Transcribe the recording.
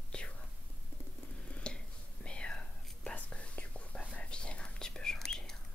Tu vois. Mais parce que du coup, bah, ma vie elle a un petit peu changé, hein.